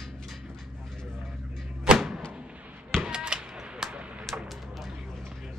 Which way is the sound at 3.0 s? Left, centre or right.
Right.